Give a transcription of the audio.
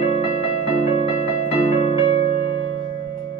(no speech)